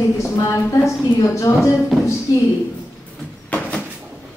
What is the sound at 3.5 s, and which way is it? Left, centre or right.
Cupboard open or close, centre.